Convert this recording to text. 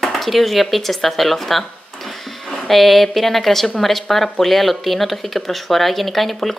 Κυρίως για πίτσες τα θέλω αυτά. Πήρα ένα κρασί που μου αρέσει πάρα πολύ, αλωτίνο, το έχω και προσφορά. Γενικά είναι πολύ